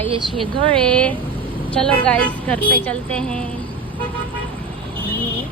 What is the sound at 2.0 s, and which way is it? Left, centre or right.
A woman's voice, centre.